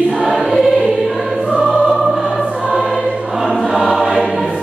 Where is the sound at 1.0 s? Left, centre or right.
Centre.